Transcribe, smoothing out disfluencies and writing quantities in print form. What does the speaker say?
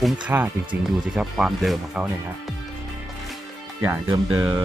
คุ้มค่าจริง ๆ ดูสิครับความเดิมของเขาเนี่ยฮะ อย่างเดิ